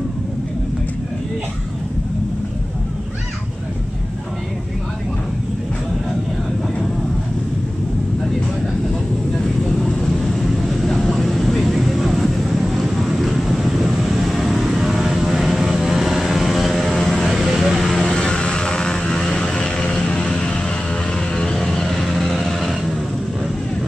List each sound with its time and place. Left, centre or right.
9.8 s vehicle: centre
17.9 s vehicle: centre
21.4 s music: centre